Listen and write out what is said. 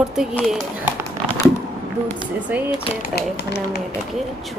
করতে গিয়ে দুধ শেষ হয়ে গেছে, তাই এখন আমি এটাকে।